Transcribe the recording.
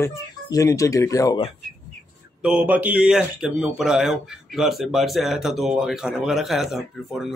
ये नीचे गिर गया होगा। तो बाकी ये है कि अभी मैं ऊपर आया हूँ, घर से बाहर से आया था तो आगे खाना वगैरह खाया था, फिर फ़ौरन।